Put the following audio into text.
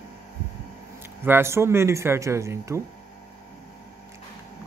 There are so many features into.